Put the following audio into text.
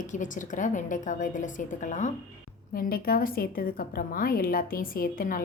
வச்சுருக்கிற வெண்டைக்காவை இதில் சேர்த்துக்கலாம். வெண்டைக்காவை சேர்த்ததுக்கப்புறமா எல்லாத்தையும் சேர்த்து நல்லா